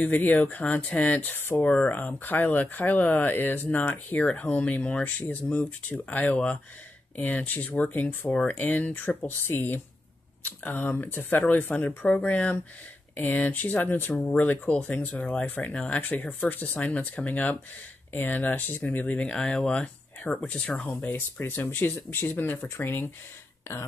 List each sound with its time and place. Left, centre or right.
0.0 s speech: left
21.1 s speech: left